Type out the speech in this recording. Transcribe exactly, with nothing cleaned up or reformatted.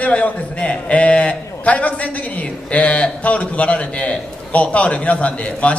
ではよんですね、えー、開幕戦の時に、えー、タオル配られて、こうタオル皆さんで回し